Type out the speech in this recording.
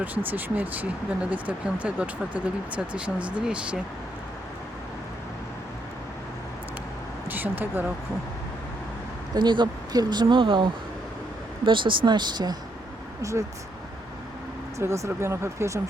Rocznicę śmierci Benedykta V, 4 lipca 1210 roku. Do niego pielgrzymował B16, Żyd, którego zrobiono papieżem.